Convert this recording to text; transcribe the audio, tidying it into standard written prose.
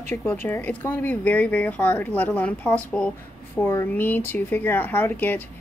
Electric wheelchair, it's going to be very, very hard, let alone impossible, for me to figure out how to get